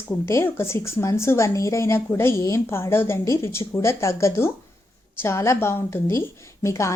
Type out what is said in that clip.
ఒక 6 months 1 year అయినా కూడా ఏం పాడవదండి, రుచి కూడా తగ్గదు, చాలా బాగుంటుంది. మీకు.